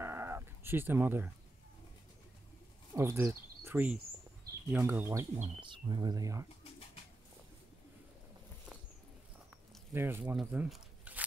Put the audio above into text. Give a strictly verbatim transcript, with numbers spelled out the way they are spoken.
She's the mother of the three younger white ones, wherever they are. There's one of them.